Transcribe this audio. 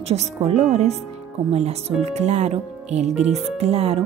Muchos colores como el azul claro, el gris claro.